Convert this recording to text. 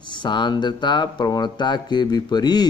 सांद्रता प्रवणता के विपरीत।